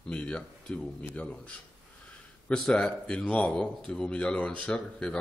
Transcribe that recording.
Media TV Media Launcher. Questo è il nuovo TV Media Launcher che